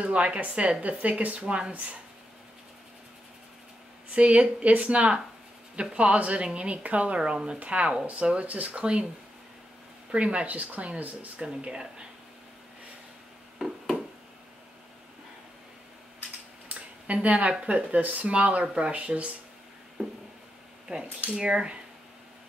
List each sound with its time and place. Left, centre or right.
0.0 s speech: right
4.1 s speech: right
10.1 s speech: right
11.4 s speech: centre
13.6 s a sound: centre
16.6 s speech: right
21.4 s speech: centre